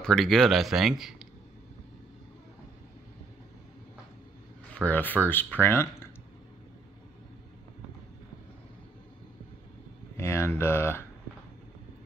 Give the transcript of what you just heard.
Pretty good, I think, for a first print. And